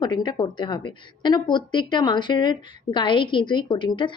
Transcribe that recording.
কোটিংটা করতে হবে, যেন প্রত্যেকটা মাংসের গায়ে কিন্তু এই কোটিংটা।